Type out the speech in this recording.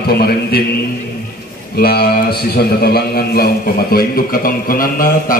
Pamarintin la sisonda tolangan la umpamatua induk katongkonanna.